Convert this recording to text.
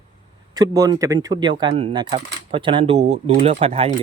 ชุดบนจะเป็นชุดเดียวกันนะครับ เพราะฉะนั้นดูเลือกพันท้ายอย่างเดียว